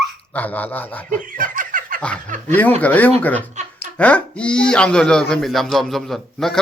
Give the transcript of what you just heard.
હાલ હાલ હાલ હાલ હાલ. એ શું કરે? એ શું કરે? હે, ઈ આમ જો, ફેમિલી, આમ જો, આમ જો, આમ જો. નખરા.